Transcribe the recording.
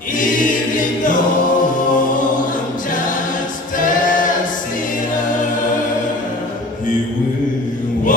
Even though I'm just a sinner, He will.